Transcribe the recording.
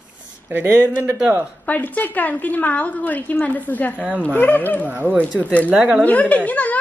Ready ആയിരുന്നുണ്ട് കേട്ടോ. പഠിച്ചേക്കാം. എനിക്ക് ഇനി മാവൊക്കെ കൊഴിക്കുമ്പോ എന്റെ സുഖം. മാവ് കൊഴിച്ചു കുത്തി എല്ലാ കളറും. ഇനി.